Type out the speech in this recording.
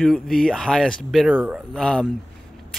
To the highest bidder.